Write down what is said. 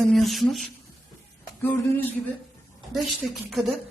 Kullanıyorsunuz. Gördüğünüz gibi 5 dakikada.